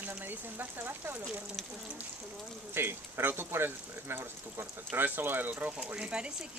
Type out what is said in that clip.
Cuando me dicen basta, basta o lo corto después. Sí, pero tú puedes, es mejor si tú cortas. Pero es solo el rojo. Me parece que.